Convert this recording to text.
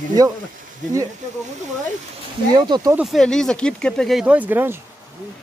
E eu tô todo feliz aqui porque peguei dois grandes.